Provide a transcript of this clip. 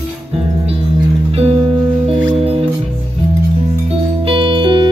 (no speech)